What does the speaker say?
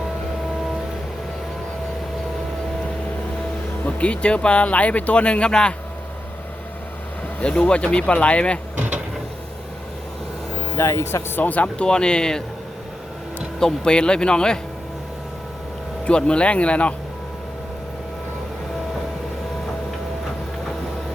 เมื่อกี้เจอปลาไหลไปตัวหนึ่งครับนะ เดี๋ยวดูว่าจะมีปลาไหลไหม ได้อีกสักสองสามตัวนี่ ต้มเป็ดเลยพี่น้องเอ้ย จวดมือแรงนี่แหละเนาะ